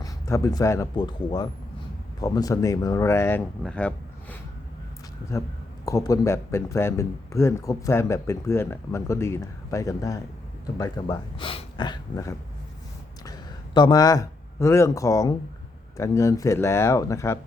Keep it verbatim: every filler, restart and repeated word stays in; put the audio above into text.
ถ้าเป็นแฟนนะปวดหัว เพราะมันเสน่ห์มันแรงนะครับ ถ้าคบกันแบบเป็นแฟนเป็นเพื่อนคบแฟนแบบเป็นเพื่อนอ่ะมันก็ดีนะ ไปกันได้สบายสบาย อ่ะนะครับ ต่อมาเรื่องของ การเงินเสร็จแล้วนะครับ